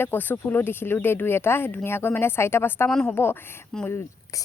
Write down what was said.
কচু ফুলো দেখিলোঁ দেই দুই এটা, ধুনীয়াকৈ মানে চাৰিটা পাঁচটামান হ'ব।